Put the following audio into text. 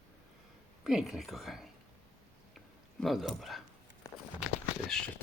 Piękny, kochani. No dobra. To jeszcze.